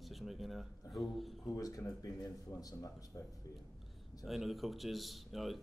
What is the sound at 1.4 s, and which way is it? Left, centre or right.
Speech, left.